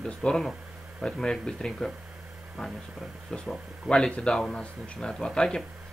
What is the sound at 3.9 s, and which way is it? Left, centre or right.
Speech, centre.